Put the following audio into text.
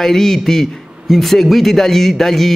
Israeliti inseguiti dagli